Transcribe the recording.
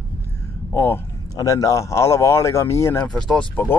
Och den där allvarliga minen förstås på gång.